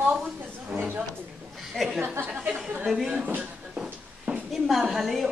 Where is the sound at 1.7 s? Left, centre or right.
Centre.